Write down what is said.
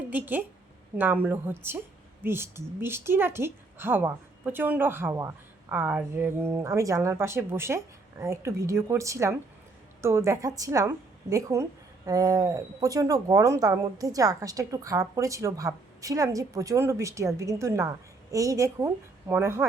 দিকে নামলো হচ্ছে বৃষ্টি, বৃষ্টি না ঠিক হাওয়া, প্রচণ্ড হাওয়া। আর আমি জানলার পাশে বসে একটু ভিডিও করছিলাম, তো দেখাচ্ছিলাম, দেখুন প্রচণ্ড গরম, তার মধ্যে যে আকাশটা একটু খারাপ করেছিল, ভাবছিলাম যে প্রচণ্ড বৃষ্টি আসবে, কিন্তু না। এই দেখুন মনে হয়।